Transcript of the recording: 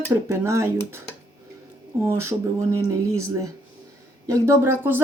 Припинають, о, щоб вони не лізли. Як добра коза.